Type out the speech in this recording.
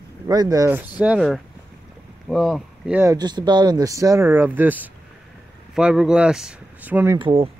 Right in the center, well, yeah, just about in the center of this fiberglass swimming pool.